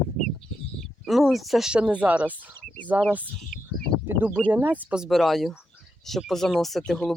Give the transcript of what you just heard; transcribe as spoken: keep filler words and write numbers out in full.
Ну, це ще не зараз. Зараз піду бур'янець позбираю, щоб позаносити голуб.